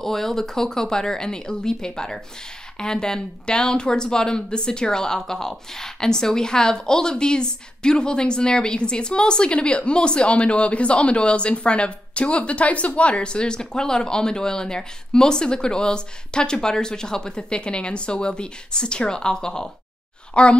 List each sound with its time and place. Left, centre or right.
0.0 s a woman's voice: centre
20.4 s a woman's voice: left